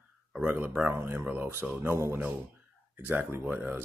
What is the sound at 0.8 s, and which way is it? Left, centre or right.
Speech, right.